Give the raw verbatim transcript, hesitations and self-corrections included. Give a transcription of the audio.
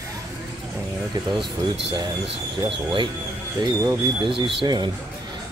And look at those food stands. Just wait. They will be busy soon.